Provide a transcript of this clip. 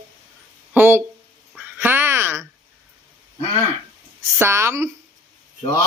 6 5 5 3 2.